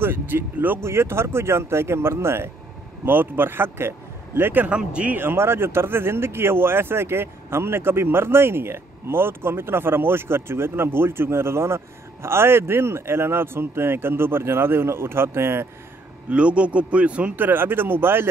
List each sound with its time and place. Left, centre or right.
0.0 s speech: right
4.6 s a man's voice: centre
5.1 s speech: right
16.3 s a man's voice: centre
17.4 s speech: right